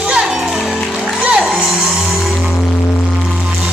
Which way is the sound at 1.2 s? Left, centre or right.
Centre.